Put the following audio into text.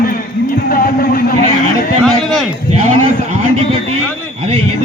அடுத்த செவனஸ் ஆண்டிப்பட்டி அதை.